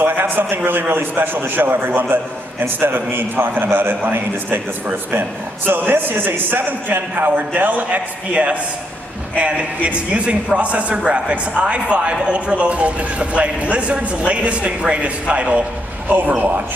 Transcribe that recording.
I have something really, really special to show everyone, but instead of me talking about it, why don't you just take this for a spin? So this is a 7th gen power Dell XPS, and it's using processor graphics, i5 ultra low voltage to play Blizzard's latest and greatest title, Overwatch.